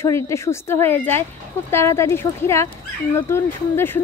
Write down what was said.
শরীরটা সুস্থ হয়ে যায়। খুব তাড়াতাড়ি সখীরা নতুন সুন্দর।